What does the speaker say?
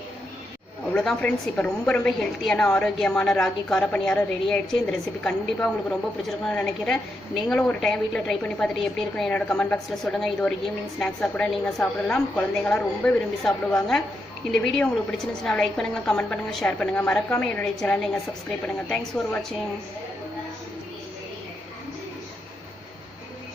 அவ்வளோதான் ஃப்ரெண்ட்ஸ். இப்போ ரொம்ப ரொம்ப ஹெல்த்தியான ஆரோக்கியமான ராகி கார பணியாரம் ரெடி ஆயிடுச்சு. இந்த ரெசிபி கண்டிப்பாக உங்களுக்கு ரொம்ப பிடிச்சிருக்கும்னு நினைக்கிறேன். நீங்களும் ஒரு டைம் வீட்டில் ட்ரை பண்ணி பார்த்துட்டு எப்படி இருக்குன்னு என்னோட கமெண்ட் பாக்ஸில் சொல்லுங்கள். இது ஒரு ஈவினிங் ஸ்நாக்ஸாக கூட நீங்கள் சாப்பிடலாம். குழந்தைங்களாம் ரொம்ப விரும்பி சாப்பிடுவாங்க. இந்த வீடியோ உங்களுக்கு பிடிச்சிருந்துச்சுன்னா லைக் பண்ணுங்கள், கமெண்ட் பண்ணுங்கள், ஷேர் பண்ணுங்கள். மறக்காமல் என்னுடைய சேனல் நீங்கள் சப்ஸ்கிரைப் பண்ணுங்கள். Thanks for வாட்சிங்.